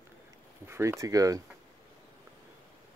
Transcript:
Free to go.